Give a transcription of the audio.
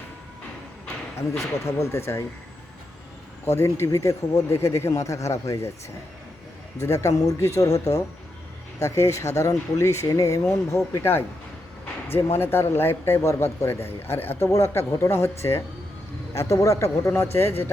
আমি কিছু কথা বলতে চাই। কদিন টিভিতে খবর দেখে দেখে মাথা খারাপ হয়ে যাচ্ছে। যদি একটা মুরগি চোর হতো, তাকে সাধারণ পুলিশ এনে এমনভাবে পেটায় যে মানে তার লাইফটাই বরবাদ করে দেয়। আর এত বড় একটা ঘটনা হচ্ছে, এত বড় একটা ঘটনা হচ্ছে যেটা।